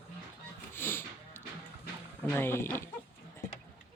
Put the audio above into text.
Nej.